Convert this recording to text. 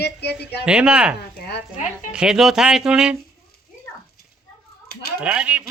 હેમા ખેદો થાય તુણે રાજી.